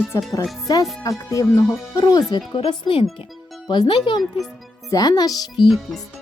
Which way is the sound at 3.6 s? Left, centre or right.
Left.